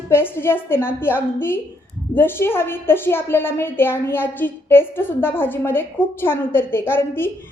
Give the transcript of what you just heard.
Paste जी असते ना ती अगदी जशी हवी तशी आपल्याला मिळते आणि याची टेस्टसुद्धा भाजीमध्ये खूप छान उतरते, कारण ती.